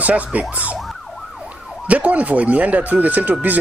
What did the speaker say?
Suspects. The convoy meandered through the central business.